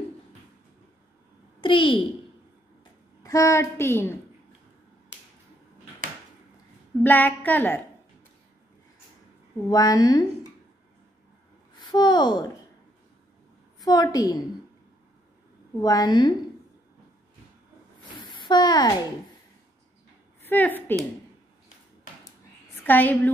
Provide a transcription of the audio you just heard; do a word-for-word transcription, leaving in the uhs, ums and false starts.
Three, thirteen. Black color. One, four, fourteen. One, five, fifteen. Sky blue.